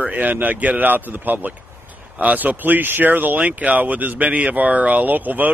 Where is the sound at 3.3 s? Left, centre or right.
Right.